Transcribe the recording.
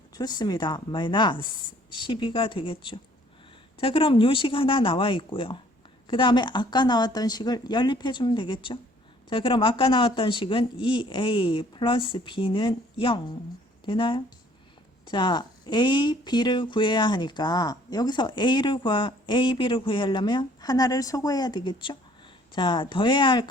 좋습니다. 마이너스 12가 되겠죠. 자, 그럼 요식 하나 나와 있고요. 그 다음에 아까 나왔던 식을 연립해 주면 되겠죠. 자, 그럼 아까 나왔던 식은 2a 플러스 b는 0 되나요? 자, a, b를 구해야 하니까 여기서 a, b를 구하려면 하나를 소거해야 되겠죠? 자, 더해야 할